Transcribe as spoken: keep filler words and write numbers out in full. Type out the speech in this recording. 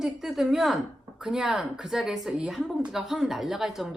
뜯으면 그냥 그 자리에서 이 한 봉지가 확 날아갈 정도.